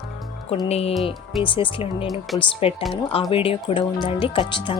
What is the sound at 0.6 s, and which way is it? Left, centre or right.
Speech, centre.